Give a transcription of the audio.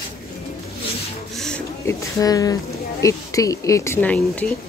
इधर 8890।